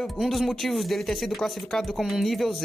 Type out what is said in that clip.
Um dos motivos dele ter sido classificado como um nível Z.